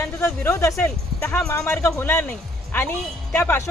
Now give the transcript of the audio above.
जर विरोध असेल तर हा महामार्ग होणार नाही. आणि त्या पार्श्व.